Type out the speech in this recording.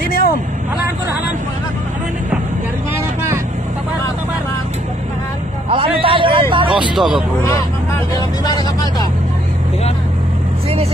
Sini, Om. Dari mana, Pak? Astagfirullah. Di mana kapalta? Sini.